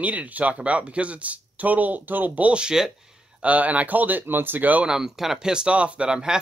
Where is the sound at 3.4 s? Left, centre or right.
Right.